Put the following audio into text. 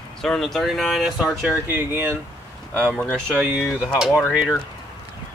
So we're in the 39 SR Cherokee again. We're going to show you the hot water heater.